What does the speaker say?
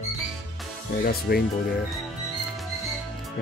Yeah, that's rainbow there.